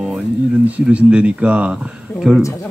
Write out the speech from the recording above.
이러신다니까.